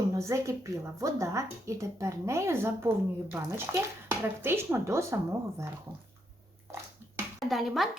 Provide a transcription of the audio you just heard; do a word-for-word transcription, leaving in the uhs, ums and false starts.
Закипіла вода, і тепер нею заповнюю баночки практично до самого верху. Далі банки.